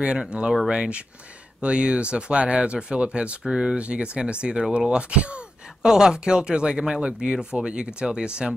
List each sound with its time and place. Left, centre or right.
0.3 s speech: right
5.8 s speech: centre